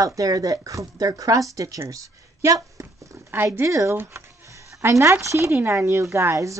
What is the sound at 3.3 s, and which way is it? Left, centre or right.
A woman's voice, right.